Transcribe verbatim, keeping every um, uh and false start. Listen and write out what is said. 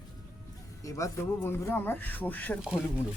এবার দেবো বন্ধুরা আমরা সর্ষের খোল গুঁড়ো।